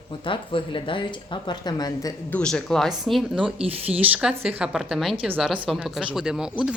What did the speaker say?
Отак виглядають апартаменти. Дуже класні. Ну і фішка цих апартаментів зараз вам покажу. Заходимо у